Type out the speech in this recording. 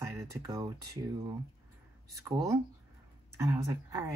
Decided to go to school, and I was like, all right.